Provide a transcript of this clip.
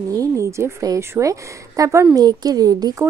নিয়ে নিজে ফ্রেশ হয়ে তারপর মেয়েকে রেডি করে।